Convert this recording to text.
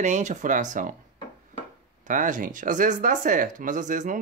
A furação. Tá, gente? Às vezes dá certo, mas às vezes não.